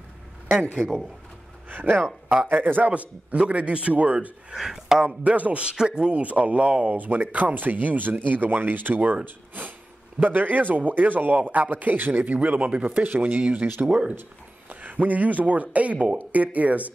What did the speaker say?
and capable. Now, as I was looking at these two words, there's no strict rules or laws when it comes to using either one of these two words. But there is a law of application if you really want to be proficient when you use these two words. When you use the word able, it is